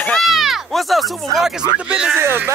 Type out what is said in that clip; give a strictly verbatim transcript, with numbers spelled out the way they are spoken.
What's up, supermarkets? What the business is, baby?